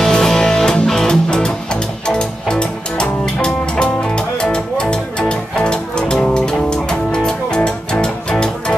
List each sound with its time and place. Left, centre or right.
0.0 s music: centre